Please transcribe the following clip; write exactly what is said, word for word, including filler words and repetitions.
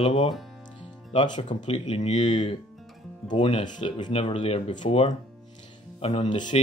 Kilowatt. That's a completely new bonus that was never there before. And on the same